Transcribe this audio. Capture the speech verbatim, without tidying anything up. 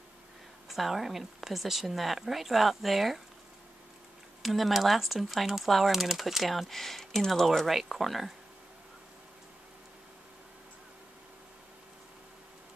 Flower, I'm gonna position that right about there. And then my last and final flower I'm gonna put down in the lower right corner.